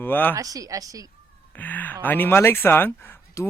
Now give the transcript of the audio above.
वा. अशी अशी. आणि मला एक सांग, तू.